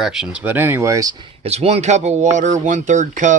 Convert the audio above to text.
Directions. But anyways, it's 1 cup of water, 1/3 cup.